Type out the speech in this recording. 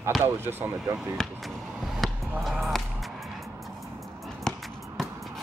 I thought it was just on the jump that you're supposed to.